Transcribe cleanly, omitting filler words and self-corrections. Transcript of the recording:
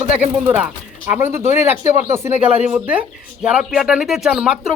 দেখেন বন্ধুরা, আমরা কিন্তু ধরে রাখতে পারতেছি না গ্যালারির মধ্যে। যারা পেয়ারটা নিতে চান মাত্র।